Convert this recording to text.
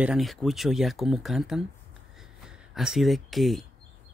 Verán, escucho ya cómo cantan. Así de que.